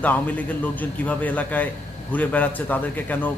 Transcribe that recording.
আওয়ামী লীগের লোকজন কিভাবে এলাকায় ঘুরে বেড়াচ্ছে, তাদেরকে কেন